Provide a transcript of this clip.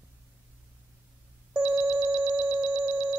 (no speech)